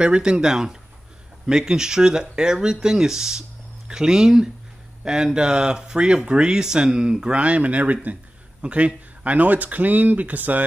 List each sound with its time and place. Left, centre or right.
0.0 s speech: centre; by 10.6 s right